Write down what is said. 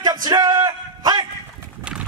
سلاح.